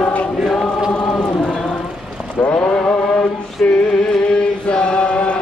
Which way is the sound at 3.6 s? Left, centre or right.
Left.